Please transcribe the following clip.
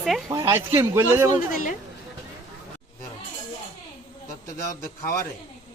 Ice cream গলে যাবো। তোর তো খাওয়ারে।